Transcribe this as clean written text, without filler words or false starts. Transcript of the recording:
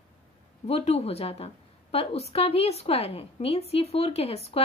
वो 2 हो जाता, पर उसका भी स्क्वायर है, मीन्स ये 4 क्या है, स्क्वायर।